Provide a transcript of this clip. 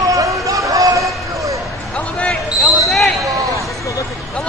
Elevate! Elevate!